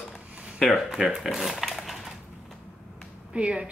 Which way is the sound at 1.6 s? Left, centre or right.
Centre.